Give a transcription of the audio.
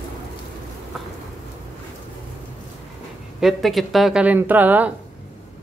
Este que está acá a la entrada.